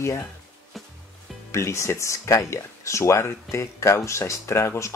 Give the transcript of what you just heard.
Plisetskaya. Su arte causa estragos.